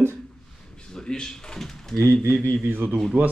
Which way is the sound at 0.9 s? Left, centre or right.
Centre.